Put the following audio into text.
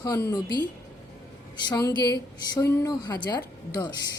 হন নবী, সঙ্গে সৈন্য 1010।